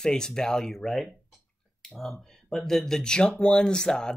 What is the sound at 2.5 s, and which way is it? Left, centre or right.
Speech, centre.